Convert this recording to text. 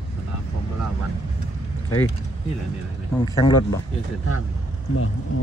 สนามฟอร์มูล่าวัน เฮ้ย นี่แหละ นี่แหละ นี่ หม่องแข่งรถบ่ นี่เส้นทาง บ่ โอ